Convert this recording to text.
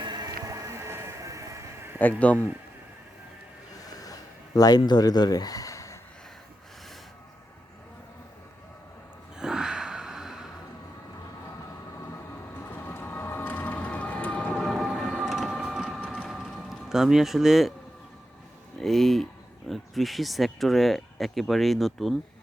একদম লাইন ধরে ধরে। তো আমি আসলে এই কৃষি সেক্টরে একেবারেই নতুন।